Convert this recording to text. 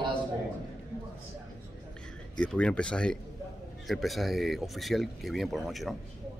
Y después viene el pesaje oficial que viene por la noche, ¿no?